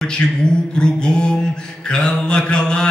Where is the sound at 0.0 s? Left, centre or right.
Centre.